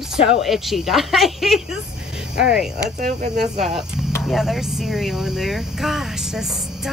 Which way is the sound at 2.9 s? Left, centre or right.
Right.